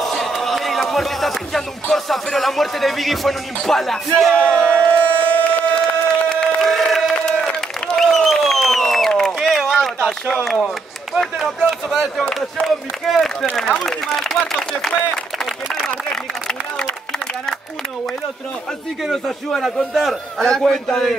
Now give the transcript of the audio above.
Y la muerte está pinchando un Corsa, pero la muerte de Biggie fue en un Impala. ¡Yeah! ¡Qué batallón! Fuerte el aplauso para este batallón, mi gente. La última del cuarto se fue porque no hay más réplicas, jurado. Tienen que ganar uno o el otro. Así que nos ayudan a contar a la cuenta de...